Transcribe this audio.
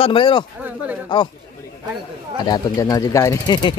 Balik dulu. Oh. Ada Atun Channel juga ini.